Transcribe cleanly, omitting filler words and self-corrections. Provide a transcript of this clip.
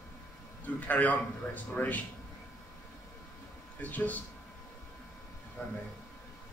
Do carry on with your exploration. It's just, if I may.